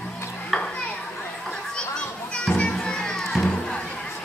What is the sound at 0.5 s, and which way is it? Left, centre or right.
Stir, centre.